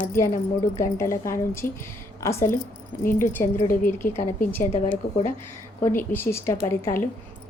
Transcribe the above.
మధ్యాహ్నం 3 గంటల కానుంచి అసలు నిండు చంద్రుడు వీరికి కనిపించేంత వరకు కూడా కొన్ని విశిష్ట ఫలితాలు.